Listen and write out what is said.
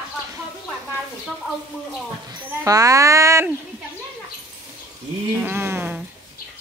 พอพี่หวานมาหนูต้องเอามือออกจะได้ ขวัญ ไม่จำแน่นอ่ะ